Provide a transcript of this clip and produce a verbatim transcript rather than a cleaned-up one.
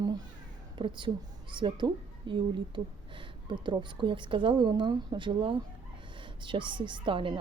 Про цю святу Іуліту Петровську. Як сказали, вона жила з часи Сталіна.